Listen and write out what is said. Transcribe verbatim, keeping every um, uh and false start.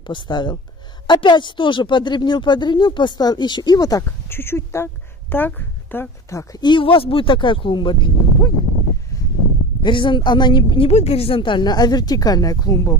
Поставил. Опять тоже подрібнил, подрібнил, поставил еще. И вот так, чуть-чуть так, так, так, так. И у вас будет такая клумба длинная, поняли? Горизонт... Она не, не будет горизонтальная, а вертикальная клумба.